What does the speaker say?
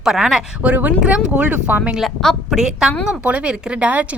சூப்பரான ஒரு 1 gram gold ஃபார்மிங்கில் அப்படியே தங்கம் போலவே இருக்கிற டாலர்.